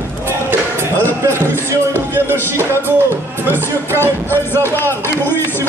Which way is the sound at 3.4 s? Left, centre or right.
Right.